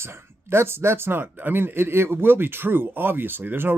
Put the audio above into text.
That's not, I mean, it will be true, obviously. There's no